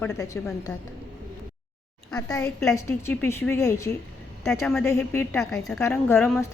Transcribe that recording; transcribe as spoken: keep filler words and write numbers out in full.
त्याचे बनतात. आता एक प्लॅस्टिकची पिशवी घ्यायची, त्याच्यामध्ये हे पीठ टाकायचं, कारण गरम असतं.